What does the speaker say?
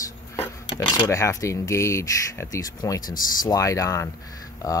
That sort of have to engage at these points and slide on.